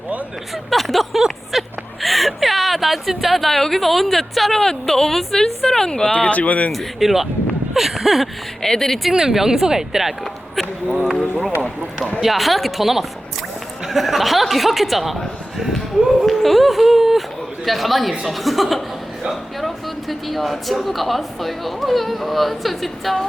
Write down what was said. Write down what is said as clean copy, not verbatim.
나 너무 쓸. 야, 나 진짜 나 여기서 혼자 촬영한 너무 쓸쓸한 거야. 어떻게 찍었는데? 일로 와. 애들이 찍는 명소가 있더라고. 아, 이거 졸업하나 부럽다. 야, 한 학기 더 남았어. 나 한 학기 휴학했잖아. 우후. 그냥 가만히 있어. 여러분, 드디어 친구가 왔어요. 저 진짜.